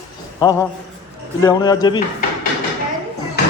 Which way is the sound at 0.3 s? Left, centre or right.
Centre.